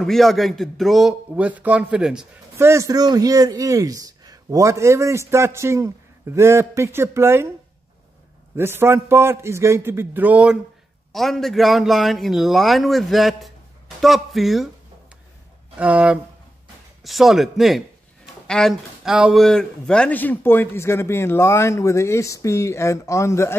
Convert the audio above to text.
We are going to draw with confidence. First rule here is whatever is touching the picture plane, this front part is going to be drawn on the ground line in line with that top view solid, né? And our vanishing point is going to be in line with the SP and on the